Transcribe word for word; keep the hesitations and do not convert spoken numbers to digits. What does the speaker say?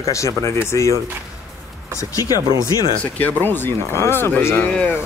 A caixinha pra nós ver isso aí. Isso aqui que é a bronzina? Isso aqui é bronzina, cara. Ah, isso daí é...